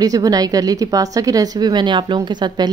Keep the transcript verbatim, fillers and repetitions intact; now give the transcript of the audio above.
सी भुनाई कर ली थी। पास्ता की रेसिपी मैंने आप लोगों के साथ पहले।